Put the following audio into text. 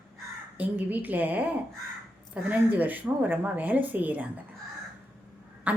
எங்கள் வீட்டில் 15 வருஷமாக ஒரு அம்மா வேலை செய்கிறாங்க.